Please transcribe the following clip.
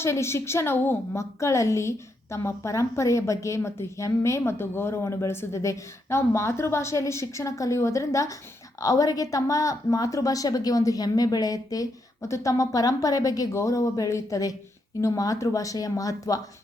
ಭಾಷೆಯಲ್ಲಿ ಶಿಕ್ಷಣವು ಮಕ್ಕಳಲ್ಲಿ ತಮ್ಮ ಪರಂಪರೆಯ ಬಗ್ಗೆ ಮತ್ತು ಹೆಮ್ಮೆ ಮತ್ತು ಗೌರವವನ್ನು ಬೆಳೆಸುತ್ತದೆ. ನಾವು ಮಾತೃಭಾಷೆಯಲ್ಲಿ ಶಿಕ್ಷಣ ಕಲಿಯುವುದರಿಂದ ಅವರಿಗೆ ತಮ್ಮ ಮಾತೃಭಾಷೆ ಬಗ್ಗೆ ಒಂದು ಹೆಮ್ಮೆ ಬೆಳೆಯುತ್ತೆ ಮತ್ತು ತಮ್ಮ ಪರಂಪರೆ ಬಗ್ಗೆ ಗೌರವ ಬೆಳೆಯುತ್ತದೆ. ಇನ್ನು ಮಾತೃಭಾಷೆಯ ಮಹತ್ವ.